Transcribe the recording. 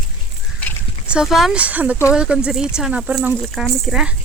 So ஃபேம்ஸ், அந்த கோவில் கொஞ்சம் ரீச் ஆன அப்புறம் நான் உங்களுக்கு காமிக்கிறேன்.